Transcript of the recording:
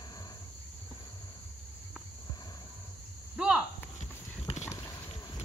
Dua.